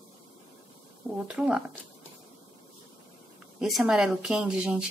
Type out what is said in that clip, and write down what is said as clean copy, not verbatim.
O outro lado. Esse amarelo candy, gente,